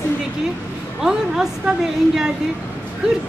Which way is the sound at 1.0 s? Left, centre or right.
Centre.